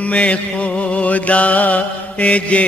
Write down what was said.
খোদা। এ যে।